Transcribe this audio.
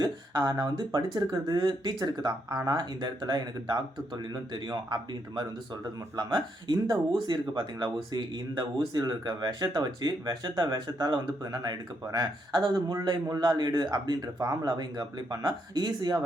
நான் வந்து படிச்சிருக்கிறது டீச்சருக்கு தான். ஆனா இந்த இடத்துல எனக்கு டாக்டர் தொழிலும் தெரியும் அப்படின்ற மாரி வந்து சொல்றது மட்டும் இல்லாம, இந்த ஊசி இருக்கு பார்த்தீங்களா ஊசி, இந்த ஊசியில இருக்க விஷத்த வச்சு விஷத்தால வந்து பார்த்தீங்கன்னா நான் எடுக்க போறேன். அதாவது முல்லை முள்ளால் எடு அப்படின்ற ஃபார்முலாவை இங்க அப்ளை பண்ணா ஈஸியா.